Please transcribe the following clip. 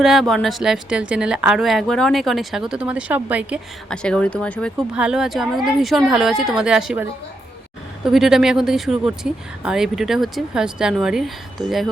বর্ণাস lifestyle চ্যানেলে আরও একবার অনেক অনেক স্বাগত তোমাদের সবাইকে। আশা করি তোমরা সবাই খুব ভালো আছো। আমি কিন্তু ভীষণ ভালো আছি তোমাদের আশীর্বাদে। তো ভিডিওটা আমি এখন থেকে শুরু করছি, আর এই ভিডিওটা হচ্ছে 1 জানুয়ারির। তো যাই হোক।